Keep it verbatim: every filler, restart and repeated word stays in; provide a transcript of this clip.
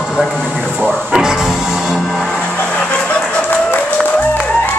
That I came in here for.